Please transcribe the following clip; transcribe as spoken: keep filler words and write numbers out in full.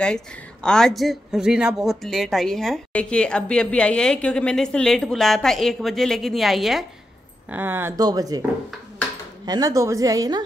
Guys आज रीना बहुत late आई है। देखिए अभी अभी आई है, क्योंकि मैंने इसे लेट बुलाया था एक बजे, लेकिन ये आई है आ, दो बजे, है ना, दो बजे आई है ना।